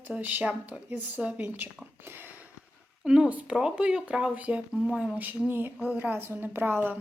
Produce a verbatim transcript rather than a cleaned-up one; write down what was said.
з чим-то, із вінчиком. Ну, спробую. Крауф я, по-моєму, ще ні разу не брала.